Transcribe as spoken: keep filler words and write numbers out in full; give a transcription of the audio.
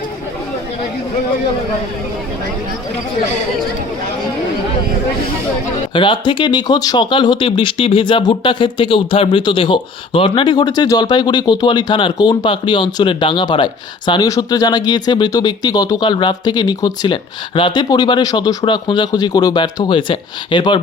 রাত থেকে নিখোঁজ, সকাল হতে বৃষ্টি ভেজা ভুট্টা ক্ষেত থেকে উদ্ধার মৃতদেহ। ঘটনাটি ঘটেছে জলপাইগুড়ি কোতোয়ালি থানার কোন পাকড়ি অঞ্চলের ডাঙ্গাপাড়ায়। স্থানীয় সূত্রে জানা গিয়েছে, মৃত ব্যক্তি গতকাল রাত থেকে নিখোঁজ ছিলেন। রাতে পরিবারের সদস্যরা খোঁজাখুঁজি করেও ব্যর্থ হয়েছে। এরপর।